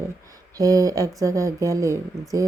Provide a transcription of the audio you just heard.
হে এক জায়গায় গেলে যে।